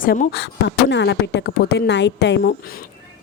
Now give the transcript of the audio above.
పప్పు నానబెట్టకపోతే night time.